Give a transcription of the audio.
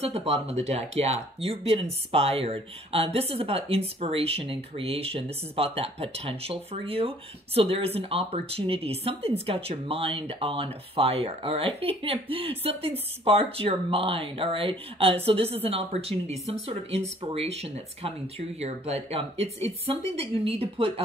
At the bottom of the deck, yeah, you've been inspired. This is about inspiration and creation. This is about that potential for you. So there is an opportunity. Something's got your mind on fire, all right? Something sparked your mind, all right? So this is an opportunity, some sort of inspiration that's coming through here, but it's something that you need to put